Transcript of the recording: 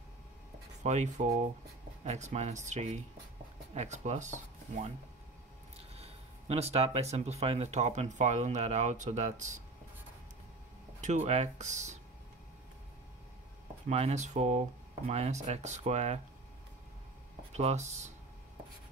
44 x minus 3 x plus 1. I'm going to start by simplifying the top and foiling that out, so that's 2x minus 4 minus x square plus